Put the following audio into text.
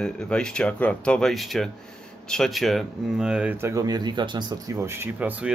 Wejście, akurat to wejście trzecie tego miernika częstotliwości pracuje.